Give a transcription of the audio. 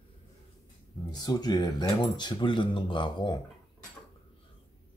소주에 레몬즙을 넣는 거하고.